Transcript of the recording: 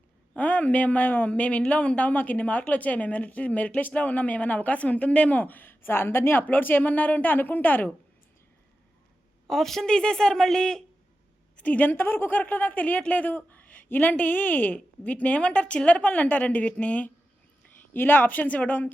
మేము మేము ఇంట్లో ఉంటాము, మాకు ఇన్ని మార్కులు వచ్చాయి, మేము మెరిట్ లిస్ట్లో ఉన్నాం, ఏమైనా అవకాశం ఉంటుందేమో, సో అందరినీ అప్లోడ్ చేయమన్నారు అంటే అనుకుంటారు. ఆప్షన్ తీసేశారు మళ్ళీ. ఇది ఎంతవరకు కరెక్టో నాకు తెలియట్లేదు. ఇలాంటి వీటిని ఏమంటారు, చిల్లర పనులు అంటారండి వీటిని. ఇలా ఆప్షన్స్ ఇవ్వడం.